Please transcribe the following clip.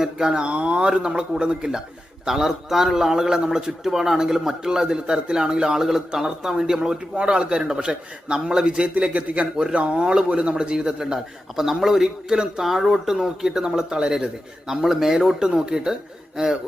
നിൽക്കാൻ ആരും നമ്മളെ കൂടെ നിൽക്കില്ല. തളർത്താനുള്ള ആളുകളെ നമ്മുടെ ചുറ്റുപാടാണെങ്കിലും മറ്റുള്ള ഇതിൽ തരത്തിലാണെങ്കിലും ആളുകൾ തളർത്താൻ വേണ്ടി നമ്മൾ ഒരുപാട് ആൾക്കാരുണ്ട്. പക്ഷേ നമ്മളെ വിജയത്തിലേക്ക് എത്തിക്കാൻ ഒരാൾ പോലും നമ്മുടെ ജീവിതത്തിലുണ്ടാവില്ല. അപ്പം നമ്മൾ ഒരിക്കലും താഴോട്ട് നോക്കിയിട്ട് നമ്മൾ തളരരുത്. നമ്മൾ മേലോട്ട് നോക്കിയിട്ട്.